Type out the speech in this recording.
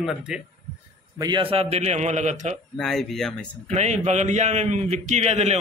नद्दे भैया साहब देले हुआ लगत ह। नहीं भैया, हम ऐसन नहीं, बगलिया में विक्की भैया देले।